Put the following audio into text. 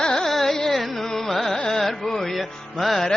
எனுமார்புய மர.